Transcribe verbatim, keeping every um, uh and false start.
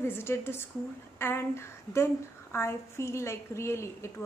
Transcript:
Visited the school and then I feel like really it was.